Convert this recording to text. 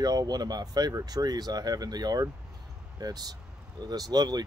Y'all, one of my favorite trees I have in the yard. It's this lovely